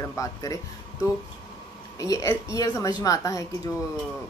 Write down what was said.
हम बात करें तो ये समझ में आता है कि जो